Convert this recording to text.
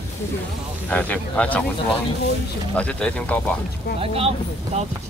哎对，啊10分钟，来这第一张900。